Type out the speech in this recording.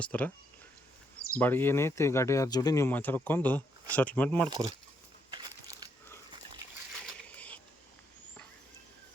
ಬಾಡಿಗೆ ಏನೈತಿ ಗಾಡಿ ಯಾರ ಜೋಡಿ ನೀವು ಮಾತಾಡ್ಕೊಂಡು ಸೆಟ್ಲ್ಮೆಂಟ್ ಮಾಡ್ಕೊರಿ.